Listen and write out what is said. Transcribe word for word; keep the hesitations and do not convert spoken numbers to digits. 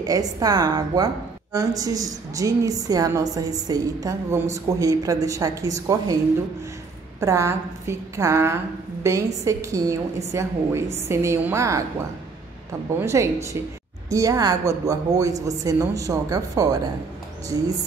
Esta água. Antes de iniciar nossa receita, vamos correr para deixar aqui escorrendo, para ficar bem sequinho esse arroz, sem nenhuma água, tá bom, gente? E a água do arroz você não joga fora. Diz.